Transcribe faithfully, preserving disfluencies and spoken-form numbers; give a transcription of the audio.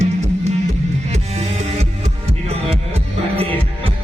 พี่น้องเอ๋ยบัดนี้